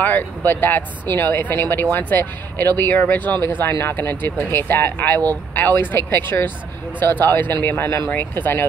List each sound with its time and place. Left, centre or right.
0.5 s speech: left
3.3 s speech: left